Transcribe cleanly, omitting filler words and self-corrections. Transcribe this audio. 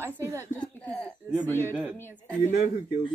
I say that just because it's Yeah, but you're dead. For me it's You know who killed.